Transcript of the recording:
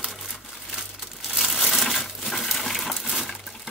(no speech)